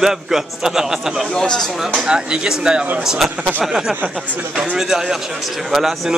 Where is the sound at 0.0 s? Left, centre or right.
Centre.